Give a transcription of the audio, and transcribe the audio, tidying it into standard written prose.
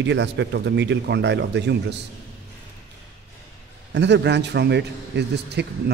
Medial aspect of the medial condyle of the humerus. Another branch from it is this thick